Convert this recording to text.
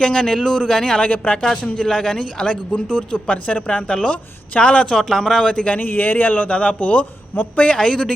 ముఖ్యంగా నెల్లూరు కానీ, అలాగే ప్రకాశం జిల్లా కానీ, అలాగే గుంటూరు పరిసర ప్రాంతాల్లో చాలా చోట్ల, అమరావతి కానీ ఈ ఏరియాల్లో దాదాపు 35